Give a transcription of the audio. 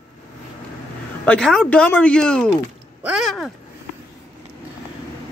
Like, how dumb are you? Ah!